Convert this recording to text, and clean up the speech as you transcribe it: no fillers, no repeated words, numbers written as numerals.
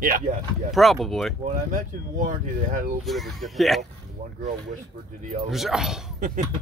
Yes, yes. Probably. When I mentioned warranty, they had a little bit of a different look. And one girl whispered to the other one. Oh.